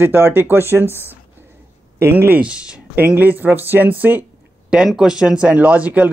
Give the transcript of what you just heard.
30 questions, English proficiency 10 questions and logical.